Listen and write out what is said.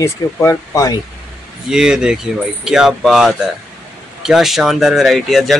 इसके ऊपर पानी। ये देखिए भाई क्या बात है, क्या शानदार वैरायटी है। जल।